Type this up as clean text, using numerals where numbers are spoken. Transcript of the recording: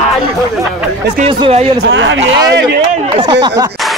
Es que yo estuve ahí, yo les Ah, bien, bien.